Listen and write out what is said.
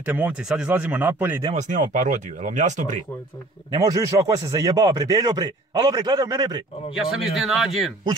Momci, sad izlazimo napolje, idemo snimamo parodiju, jel vam jasno, bre? Tako je, tako je. Ne može više ovako se zajebava, bre, Beljo, bre. Alo, bre, gledaj u mene, bre. Ja sam iznenađen.